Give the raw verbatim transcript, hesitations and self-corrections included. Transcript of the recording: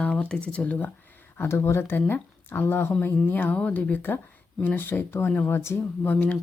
ആവർത്തിച്ച് ചൊല്ലുക. അതുപോലെ തന്നെ അള്ളാഹുമ്മ ഇന്നി അഊദു ബിക മിനശ് ശൈത്വാനിർ റജീം വമിനൽ.